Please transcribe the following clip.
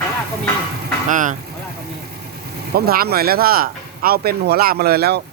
หัวลากก็มี หัวลากก็มี ผมถามหน่อยแล้วถ้าเอาเป็นหัวลากมาเลยแล้ว